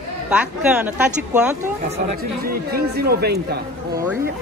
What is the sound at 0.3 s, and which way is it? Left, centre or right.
Speech, centre.